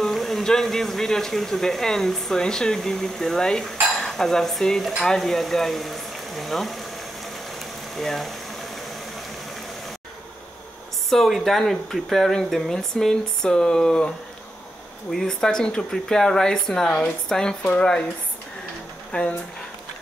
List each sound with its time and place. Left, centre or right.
0.0 s speech: centre
4.0 s dishes: centre
5.0 s speech: centre
7.5 s boiling: centre
11.1 s speech: centre
19.1 s speech: left